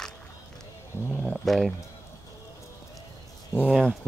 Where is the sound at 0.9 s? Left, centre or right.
Left.